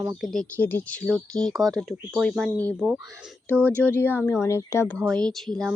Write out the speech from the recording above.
আমাকে দেখিয়ে দিচ্ছিল কি কতটুকু পরিমাণ নিব। তো যদিও আমি অনেকটা ভয়েই ছিলাম।